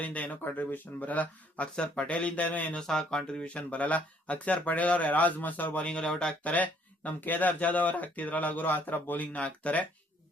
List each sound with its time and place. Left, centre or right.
0.0 s speech: left
1.7 s speech: left
2.8 s speech: centre; by 5.8 s left
5.8 s speech: left
6.4 s speech: left
9.3 s speech: left